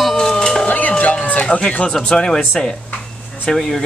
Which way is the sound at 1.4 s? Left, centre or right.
Left.